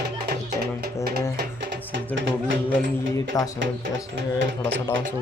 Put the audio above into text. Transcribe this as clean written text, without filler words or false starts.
त्याच्यानंतर असं ढोल आणि ताशावरती असं थोडासा डान्स.